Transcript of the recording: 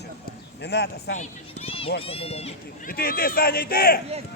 Не надо, Саня. Можна було, Нікіта. Іди, іди, Саня, йди!